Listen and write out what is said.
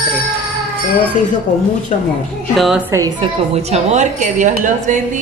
Todo se hizo con mucho amor. Todo se hizo con mucho amor. Que Dios los bendiga.